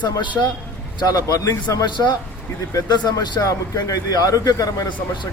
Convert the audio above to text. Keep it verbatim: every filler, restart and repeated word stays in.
సమస్య, చాలా బర్నింగ్ సమస్య, ఇది పెద్ద సమస్య. ముఖ్యంగా ఇది ఆరోగ్యకరమైన సమస్య.